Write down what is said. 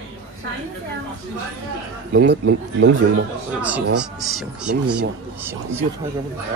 啥意思呀？能行吗？行行行，能行吗？行，你别踹哥们儿。